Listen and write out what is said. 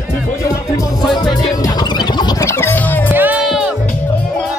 Before you have to.